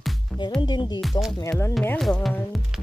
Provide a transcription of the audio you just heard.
Meron din ditong melon-melon.